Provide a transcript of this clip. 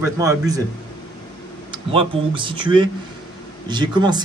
Complètement abusé. Moi, pour vous situer, j'ai commencé.